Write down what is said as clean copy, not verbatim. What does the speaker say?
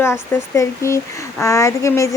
আস্তে আস্তে আর কি এদিকে মেজে।